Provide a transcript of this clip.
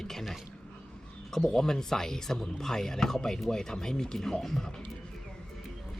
แค่ไหน เขาบอกว่ามันใส่สมุนไพรอะไรเข้าไปด้วยทำให้มีกลิ่นหอมครับ